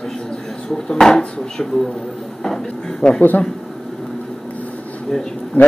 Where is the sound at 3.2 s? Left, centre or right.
Left.